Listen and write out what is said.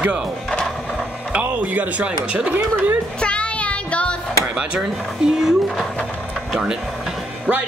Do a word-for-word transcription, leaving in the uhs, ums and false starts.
Go. Oh, you got a triangle. Show the camera, dude. Triangles. All right, my turn. You. Darn it. Right.